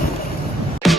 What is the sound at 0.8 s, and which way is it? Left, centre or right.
Music, centre.